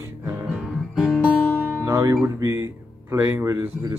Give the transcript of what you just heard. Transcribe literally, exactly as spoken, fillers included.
Um, now he would be playing with his, with his.